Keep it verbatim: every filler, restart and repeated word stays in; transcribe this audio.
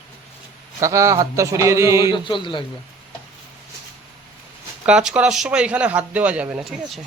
কাকা, হাতটা সরিয়ে দিন। চলতে লাগবে। কাজ করার সময় এখানে হাত দেওয়া যাবে না, ঠিক আছে?